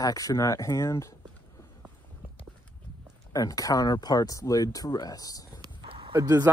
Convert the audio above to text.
Action at hand and counterparts laid to rest. A design.